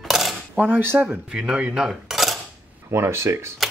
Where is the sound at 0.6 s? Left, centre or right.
Right.